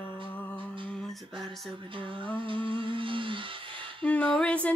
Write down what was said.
No reason.